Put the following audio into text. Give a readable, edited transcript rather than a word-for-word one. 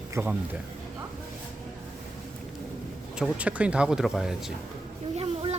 들어가면 돼. 저거 체크인 다 하고 들어가야지. 여기 한번 올라.